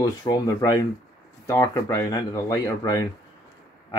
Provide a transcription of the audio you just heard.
Goes from the brown, darker brown into the lighter brown.